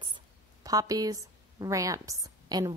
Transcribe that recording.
Poppies, ramps, and